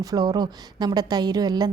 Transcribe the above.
ഫ്ലോറും നമ്മുടെ തൈരും എല്ലാം.